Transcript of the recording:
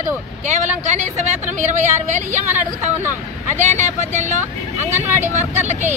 కేవలం కనీస వేతనం 26,000 ఇయ్యమని అడుగుతా ఉన్నాం. అదే నేపథ్యంలో అంగన్వాడీ వర్కర్లకి